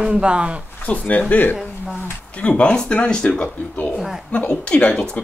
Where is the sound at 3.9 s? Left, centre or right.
Centre.